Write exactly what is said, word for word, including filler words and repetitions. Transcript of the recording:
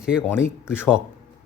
অনেক কৃষক।